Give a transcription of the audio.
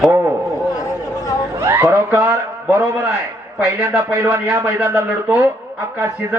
हो, खरोखर बरोबर आहे. पहिल्यांदा पैलवान या मैदानाला लढतो, अख्खा सीझन.